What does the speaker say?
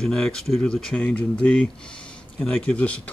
In X due to the change in V, and that gives us a